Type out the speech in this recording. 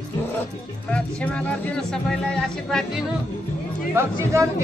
क्षमा गरिदिनु, सबैलाई आशीर्वाद दिनु। भक्तिजन।